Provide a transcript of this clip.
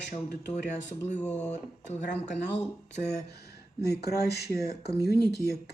Аудиторія, особливо телеграм-канал, це найкраще ком'юніті, яке.